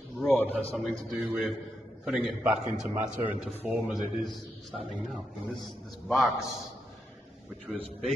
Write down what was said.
Rod has something to do with putting it back into matter, into form as it is standing now. And this box, which was